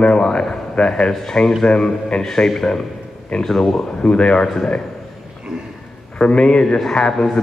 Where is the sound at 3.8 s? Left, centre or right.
Left.